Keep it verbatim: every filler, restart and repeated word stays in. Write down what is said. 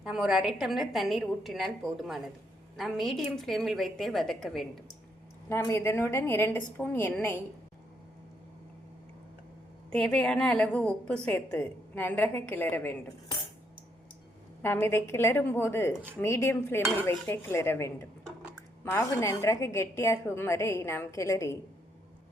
நாம் ஒரு அரை டம்ளர் தண்ணீர் ஊற்றினால் போதுமானது. நாம் மீடியம் ஃப்ளேமில் வைத்தே வதக்க வேண்டும். நாம் இதனுடன் இரண்டு ஸ்பூன் எண்ணெய், தேவையான அளவு உப்பு சேர்த்து நன்றாக கிளற வேண்டும். நாம் இதை கிளறும் போது மீடியம் ஃப்ளேமில் வைத்தே கிளற வேண்டும். மாவு நன்றாக கெட்டியாகும் வரை நாம் கிளறி.